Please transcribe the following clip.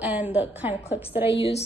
And the kind of clips that I use.